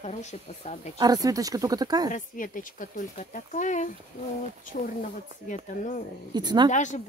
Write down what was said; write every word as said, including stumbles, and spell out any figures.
Хорошей посадочки. А расцветочка только такая? Расцветочка только такая, вот, черного цвета. Ну, И цена? Даже.